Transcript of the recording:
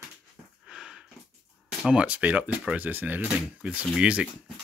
I might speed up this process in editing with some music.